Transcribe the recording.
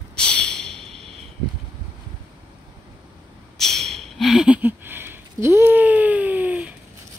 Yeah.